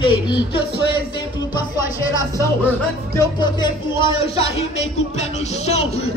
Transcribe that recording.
Que eu sou exemplo pra sua geração. Antes de eu poder voar, eu já rimei com o pé no chão.